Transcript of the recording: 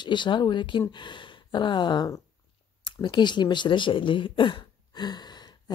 اشهار، ولكن راه ما كاينش اللي ما شراش عليه.